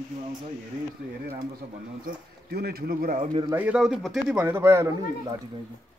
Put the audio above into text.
आउँछ, हेरेँ यस्तो हेरेँ राम्रो छ भन्नुहुन्छ, त्यो नै ठुलो कुरा हो मेरो लागि। यताउति त्यति भने त भइहाल्यो नि लाठी।